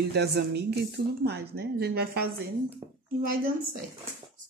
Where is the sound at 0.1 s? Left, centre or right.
Right.